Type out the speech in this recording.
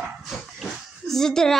Zdravie.